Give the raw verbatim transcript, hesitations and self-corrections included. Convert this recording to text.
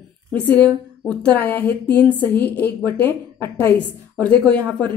इसीलिए उत्तर आया है तीन सही एक बटे अट्ठाईस। और देखो यहाँ पर।